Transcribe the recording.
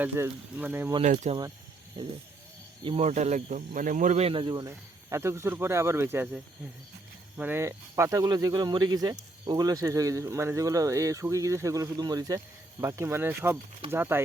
যে মানে মনে হচ্ছে আমার, এই যে ইমর্টাল একদম, মানে মরবেই না জীবনে। এত কিছুর পরে আবার বেঁচে আছে। মানে পাতাগুলো যেগুলো মরে গেছে ওগুলো শেষ হয়ে গেছে, মানে যেগুলো শুকিয়ে গেছে সেগুলো শুধু মরেছে, বাকি মানে সব যা তাই।